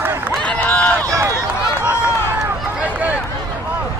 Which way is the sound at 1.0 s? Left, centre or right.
Right.